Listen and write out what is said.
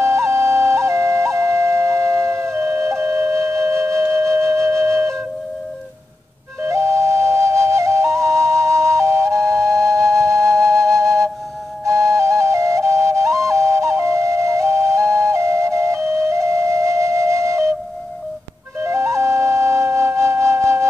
(no speech)